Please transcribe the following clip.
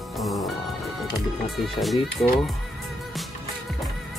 Ikakabit natin siya dito.